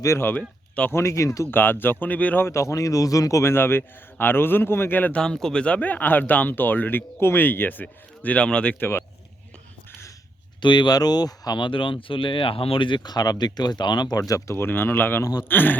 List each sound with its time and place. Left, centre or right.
0.2 s speech: left
1.5 s speech: left
2.5 s speech: left
5.2 s speech: centre
8.8 s speech: left
10.6 s speech: left
11.6 s speech: left
15.2 s speech: left
15.4 s speech: left